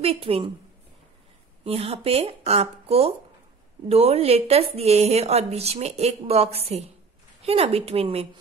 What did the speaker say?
Between. यहाँ पे आपको दो लेटर्स दिए हैं और बीच में एक बॉक्स है ना, बिटवीन में।